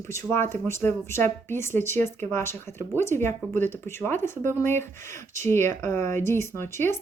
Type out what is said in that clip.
Почувати, можливо, вже після чистки ваших атрибутів, як ви будете почувати себе в них, чи дійсно чисто.